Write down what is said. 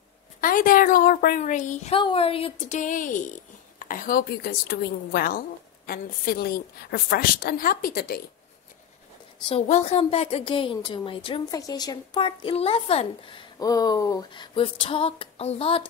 Hi there, Lower Primary. How are you today? I hope you guys doing well and feeling refreshed and happy today. So welcome back again to my Dream Vacation Part 11. Oh, we've talked a lot.